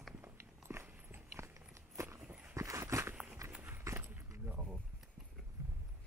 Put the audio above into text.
Auf.